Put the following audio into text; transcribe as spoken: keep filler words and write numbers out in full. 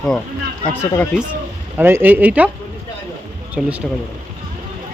ও, একশো টাকা পিস। আর এই- এই এইটা চল্লিশ টাকা জোড়া।